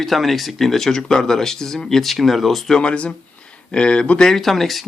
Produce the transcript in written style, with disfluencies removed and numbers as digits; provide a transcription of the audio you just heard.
Vitamin eksikliğinde çocuklarda raşitizm, yetişkinlerde osteomalizm. Bu D vitamini eksikliği.